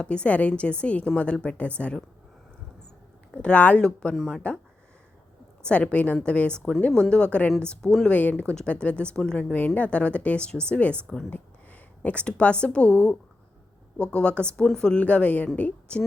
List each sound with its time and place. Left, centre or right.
0.0 s a woman's voice: centre
3.3 s a woman's voice: centre
4.1 s speech: centre
5.6 s a woman's voice: left
7.7 s speech: centre
8.1 s a woman's voice: left
9.5 s a woman's voice: left